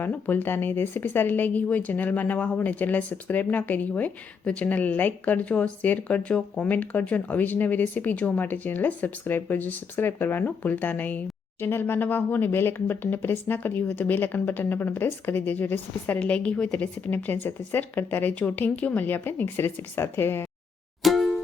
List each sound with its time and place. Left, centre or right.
0.0 s speech: left
16.8 s speech: left
21.0 s music: centre